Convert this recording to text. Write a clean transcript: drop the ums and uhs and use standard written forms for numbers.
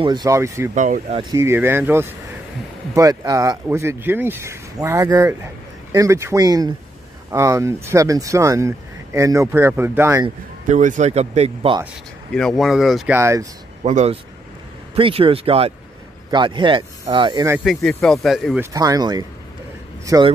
Was obviously about TV evangelists, but was it Jimmy Swaggart? In between Seventh Son and No Prayer for the Dying, there was like a big bust. You know, one of those guys, one of those preachers got hit, and I think they felt that it was timely. So they